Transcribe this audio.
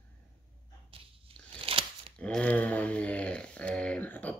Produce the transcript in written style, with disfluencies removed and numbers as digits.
Uma mulher.